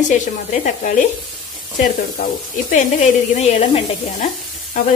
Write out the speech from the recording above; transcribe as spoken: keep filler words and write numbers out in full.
ശേഷം മാത്രമേ തക്കാളി ചേർത്ത് കൊടുക്കാവൂ. ഇപ്പം എന്റെ കയ്യിലിരിക്കുന്ന ഇളം വെണ്ടയ്ക്കയാണ്. അപ്പോൾ.